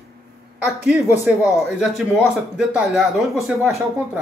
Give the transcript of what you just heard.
Aqui você vai, ó, ele já te mostra detalhado onde você vai achar o contrato.